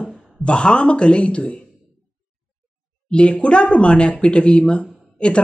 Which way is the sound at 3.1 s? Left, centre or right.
Left.